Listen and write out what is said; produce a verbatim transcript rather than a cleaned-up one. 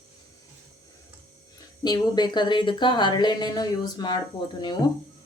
ನೀವು ಬೇಕಾದರೆ ಇದಕ್ಕೆ ಹರಳೆಣ್ಣೆನೂ ಯೂಸ್ ಮಾಡ್ಬೋದು ನೀವು.